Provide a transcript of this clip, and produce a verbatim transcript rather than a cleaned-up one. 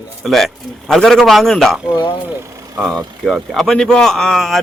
അല്ലേ? ആൾക്കാരൊക്കെ വാങ്ങുന്നുണ്ടോ? ഓ, വാങ്ങുന്നത്. ആ, ഓക്കെ ഓക്കെ. അപ്പൊ ഇനിയിപ്പോ ആ,